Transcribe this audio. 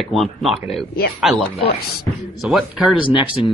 Pick one, knock it out. Yeah. I love that. So what card is next in